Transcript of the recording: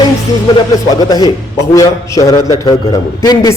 Times news मध्ये आपले स्वागत आहे. पाहूया शहरातल्या ठळक घडामोडी. 3.